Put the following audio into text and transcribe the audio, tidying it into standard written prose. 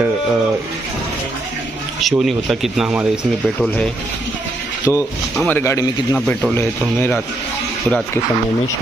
Show नहीं होता कितना हमारे इसमें पेट्रोल है। तो हमारे गाड़ी में कितना पेट्रोल है तो हमें रात के समय में।